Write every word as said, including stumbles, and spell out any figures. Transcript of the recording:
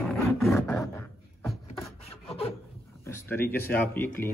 इस तरीके से आप ये क्लीन।